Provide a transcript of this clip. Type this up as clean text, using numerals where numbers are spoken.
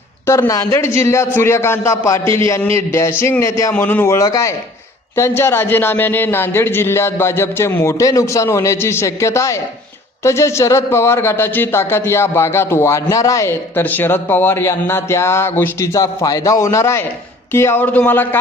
तर नांदेड जिल्ह्यात सूर्यकांता पाटील यांनी डॅशिंग नेत्या म्हणून ओळख आहे. त्यांच्या राजीनाम्याने नांदेड जिल्ह्यात भाजपचे मोठे नुकसान होण्याची शक्यता आहे. तसेच शरद पवार गटाची ताकद या भागात वाढणार आहे. तर शरद पवार यांना त्या गोष्टीचा फायदा होणार आहे की यावर तुम्हाला काय?